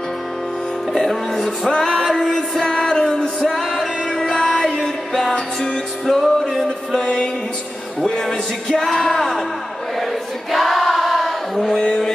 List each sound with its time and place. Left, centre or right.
0.9 s music: centre
3.4 s music: centre
4.1 s music: centre
8.0 s a man's voice: centre
8.8 s music: centre
10.5 s choir: centre